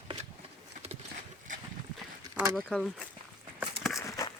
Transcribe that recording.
Al bakalım.